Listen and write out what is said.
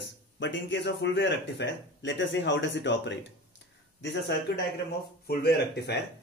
But in case of full wave rectifier, let us see how does it operate. This is a circuit diagram of full wave rectifier.